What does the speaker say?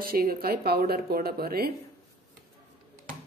Shikakai powder போட போகிறேன்.